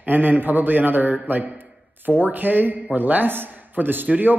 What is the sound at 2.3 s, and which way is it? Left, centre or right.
Speech, right.